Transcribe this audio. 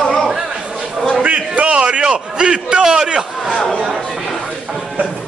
Vittorio! Vittorio!